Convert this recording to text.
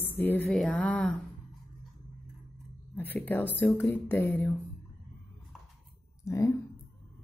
De EVA. Vai ficar ao seu critério, né?